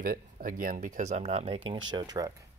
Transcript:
It again because I'm not making a show truck.